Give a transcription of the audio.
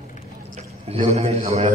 Lemine zama.